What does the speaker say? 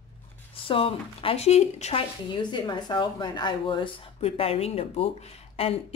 So I actually tried to use it myself when I was preparing the book, and